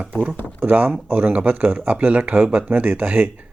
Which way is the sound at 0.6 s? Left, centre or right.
Right.